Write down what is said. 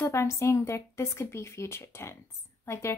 I'm saying this could be future tense. Like there